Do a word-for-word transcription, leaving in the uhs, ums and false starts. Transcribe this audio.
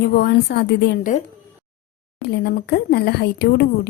പോകാൻ സാധ്യതയുണ്ട്. ഇല്ലേ, നമുക്ക് നല്ല ഹൈറ്റോട് കൂടി.